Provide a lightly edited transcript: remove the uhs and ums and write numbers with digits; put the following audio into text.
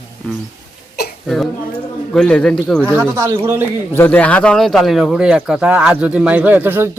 গইলে যেন ঠিক অইবো। যদি হাত অনয় তালি ন ফুড়ে এক কথা, আর যদি মাইয়াফোয়া এত সহ্য।